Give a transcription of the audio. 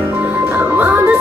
I'm on the